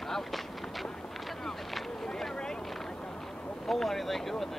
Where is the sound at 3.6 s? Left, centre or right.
Centre.